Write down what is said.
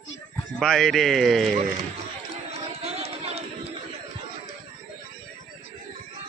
বাইরে।